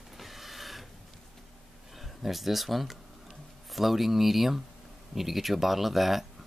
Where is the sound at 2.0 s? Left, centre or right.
Centre.